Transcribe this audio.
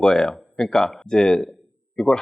거예요. 그러니까 이제 이걸.